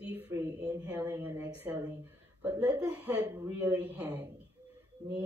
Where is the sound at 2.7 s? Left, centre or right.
Centre.